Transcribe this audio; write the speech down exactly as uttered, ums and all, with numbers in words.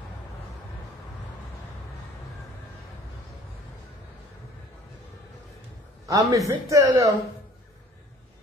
And me fi tell you,